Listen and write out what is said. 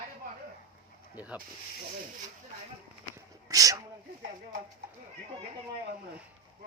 นี่ครับ